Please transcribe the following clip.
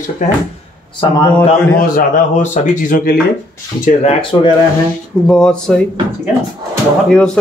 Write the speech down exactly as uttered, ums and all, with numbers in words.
सकते हैं सामान कम हो ज्यादा हो सभी चीजों के लिए। नीचे रैक्स वगैरह हैं, बहुत सही, ठीक है ना। बहुत ये दोस्तों।